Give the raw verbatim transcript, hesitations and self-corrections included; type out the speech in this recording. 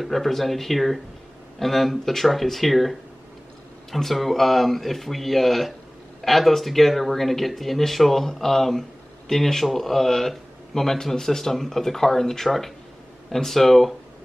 Represented here, and then the truck is here. And so um, if we uh, add those together, we're gonna get the initial, um, the initial uh, momentum of the system of the car and the truck. And so